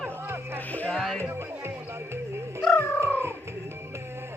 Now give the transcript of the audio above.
ใช่